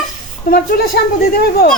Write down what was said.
তোমার চুলে শ্যাম্পু দিতে হইব।